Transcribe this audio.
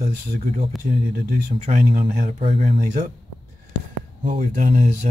So this is a good opportunity to do some training on how to program these up. What we've done is